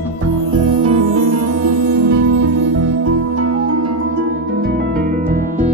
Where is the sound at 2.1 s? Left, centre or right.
Right.